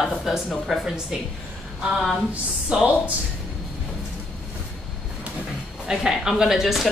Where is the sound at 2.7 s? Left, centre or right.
Right.